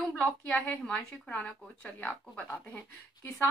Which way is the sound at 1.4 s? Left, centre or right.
Centre.